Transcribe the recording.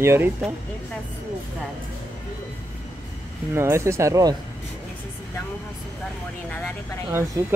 ¿Y ahorita? Es azúcar. No, ese es arroz. Necesitamos azúcar morena, dale para allá. Azúcar.